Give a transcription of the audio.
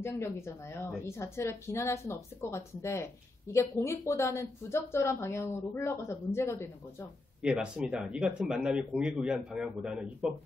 경쟁력이잖아요. 네. 이 자체를 비난할 수는 없을 것 같은데 이게 공익보다는 부적절한 방향으로 흘러가서 문제가 되는 거죠. 예, 맞습니다. 이 같은 만남이 공익을 위한 방향보다는 입법